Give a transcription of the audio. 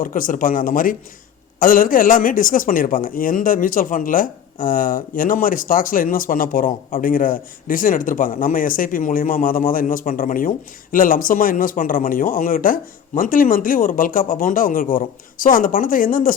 Workers இருப்பாங்க. அந்த மாதிரி அதில் இருக்க எல்லாமே டிஸ்கஸ் பண்ணியிருப்பாங்க. எந்த மியூச்சுவல் ஃபண்டில் என்ன மாதிரி ஸ்டாக்ஸில் இன்வெஸ்ட் பண்ண போகிறோம் அப்படிங்கிற டிசிஷன் எடுத்திருப்பாங்க. நம்ம எஸ்ஐபி மூலியமாக மாதம் மாதம் இன்வெஸ்ட் பண்ணுற மணியும் இல்லை லம்சமாக இன்வெஸ்ட் பண்ணுற மணியும் அவங்கக்கிட்ட மந்த்லி மந்த்லி ஒரு பல்க் ஆஃப் அமௌண்ட்டாக அவங்களுக்கு வரும். ஸோ அந்த பணத்தை எந்தெந்த